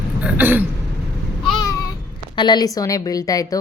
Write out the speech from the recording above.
ಅಲ್ಲಲ್ಲಿ ಸೋನೆ ಬೀಳ್ತಾಯಿತ್ತು.